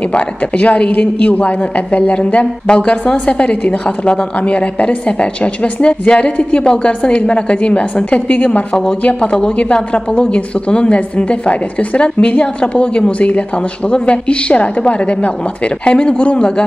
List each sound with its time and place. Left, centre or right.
0.1 s a woman's voice: left